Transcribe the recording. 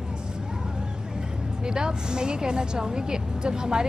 निदा, मैं ये कहना चाहूँगी कि जब हमारे